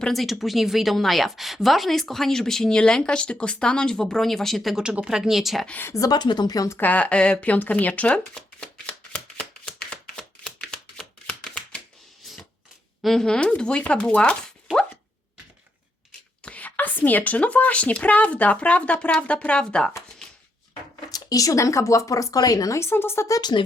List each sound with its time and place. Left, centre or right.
0.1 s speech: centre
4.8 s speech: centre
5.9 s speech: left
6.7 s a sound: left; by 11.0 s centre
11.3 s chopping: left
12.2 s a sound: centre
13.0 s speech: centre
16.4 s speech: left
21.1 s speech: left
22.8 s speech: left